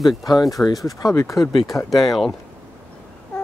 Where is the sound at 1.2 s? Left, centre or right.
Left.